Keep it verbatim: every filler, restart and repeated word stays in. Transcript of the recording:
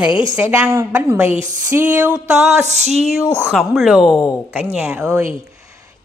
Thủy sẽ đăng bánh mì siêu to siêu khổng lồ cả nhà ơi.